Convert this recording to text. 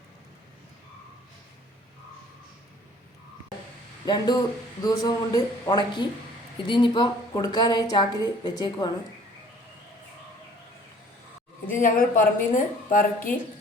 2 ദിവസം കൊണ്ട് ഉണക്കി ഇതിനിപ്പം കൊടുക്കാനായി ചാക്കിൽ വെച്ചേക്കുവാണ്. ഇത് ഞങ്ങൾ പറമ്പിൽ നിന്ന് പറക്കി.